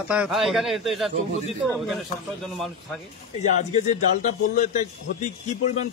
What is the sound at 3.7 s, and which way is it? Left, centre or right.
Speech, left.